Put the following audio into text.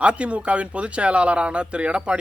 அதிமுகவின் பொதுச் செயலாளரான திரு எடப்பாடி